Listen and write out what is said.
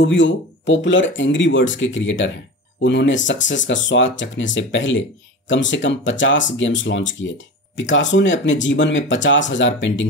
Rovio popular angry birds के creator हैं। उन्होंने सक्सेस का स्वाद चखने से पहले कम से कम 50 गेम्स लॉन्च किए थे। पिकासो ने अपने जीवन में 50,000 पेंटिंग।